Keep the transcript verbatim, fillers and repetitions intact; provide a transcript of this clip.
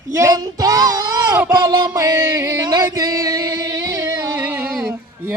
ఎంతో బలమైనది.